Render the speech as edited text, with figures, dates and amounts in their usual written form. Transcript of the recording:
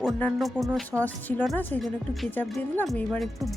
অন্যান্য কোনো সস ছিল না, সেই জন্য একটু কেচাপ দিয়ে দিলাম। এইবার একটু।